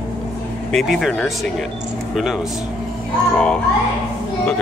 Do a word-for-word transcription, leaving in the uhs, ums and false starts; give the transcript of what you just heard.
Maybe they're nursing it. Who knows? Aw. Look.